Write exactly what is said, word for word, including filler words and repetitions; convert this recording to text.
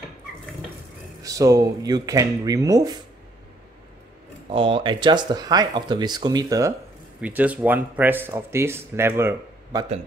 So you can remove or adjust the height of the viscometer with just one press of this lever button.